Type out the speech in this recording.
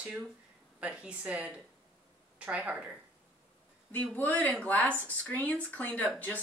Too, but he said, try harder. The wood and glass screens cleaned up just